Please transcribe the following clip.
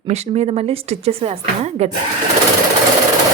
Machine మీద మళ్ళీ stitches వేస్తున్నా.